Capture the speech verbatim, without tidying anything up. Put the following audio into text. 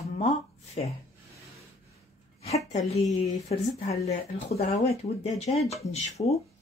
ما فيه، حتى اللي فرزتها الخضروات والدجاج نشفو.